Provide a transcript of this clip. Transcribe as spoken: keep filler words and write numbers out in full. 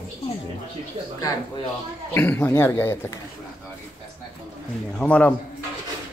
Na, nyergeljetek. Minél hamarabb.